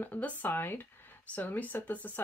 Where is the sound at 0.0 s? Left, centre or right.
Left.